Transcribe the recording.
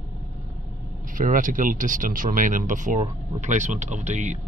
Theoretical distance remaining before replacement of the